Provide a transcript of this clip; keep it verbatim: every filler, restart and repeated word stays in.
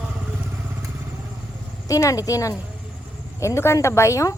తినండి తినండి, ఎందుకంత భయం?